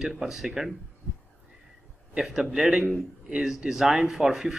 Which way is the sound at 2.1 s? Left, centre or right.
Centre.